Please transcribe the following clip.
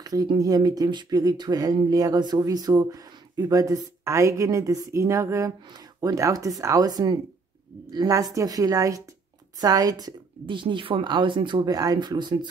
Kriegen hier mit dem spirituellen Lehrer sowieso über das eigene, das Innere und auch das Außen. Lass dir vielleicht Zeit, dich nicht vom Außen so beeinflussen.